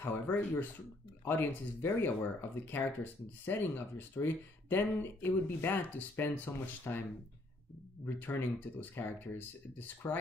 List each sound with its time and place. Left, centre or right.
0.0 s speech: left